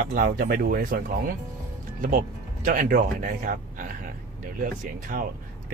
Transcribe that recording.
เราจะไปดูในส่วนของ ระบบเจ้า Android นะครับเดี๋ยวเลือกเสียงเข้า